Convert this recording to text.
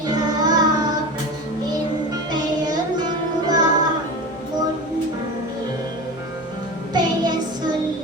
என் பெயர் உருவாகும் முன்னே பெயர்.